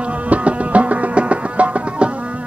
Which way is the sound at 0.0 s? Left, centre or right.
Right.